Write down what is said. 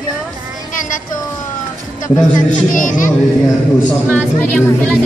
È andato tutto abbastanza bene, ma speriamo che la